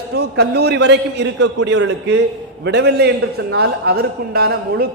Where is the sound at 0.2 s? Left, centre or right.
Right.